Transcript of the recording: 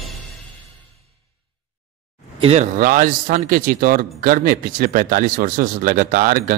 इधर राजस्थान के चित्तौड़गढ़ में पिछले 45 वर्षों से लगातार।